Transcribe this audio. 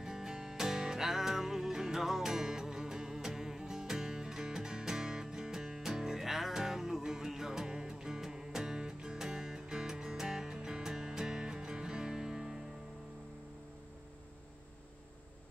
But I'm moving on. Yeah, I'm moving on.